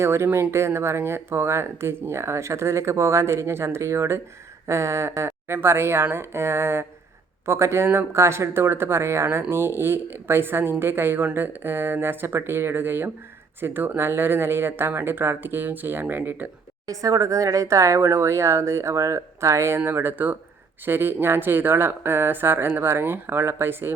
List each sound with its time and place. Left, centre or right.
0.0 s speech: right
16.8 s speech: right